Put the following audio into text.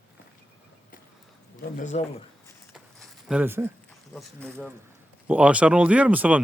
Bura mezarlık. Neresi? Burası mezarlık. Bu ağaçların olduğu yer mi Mustafa amca?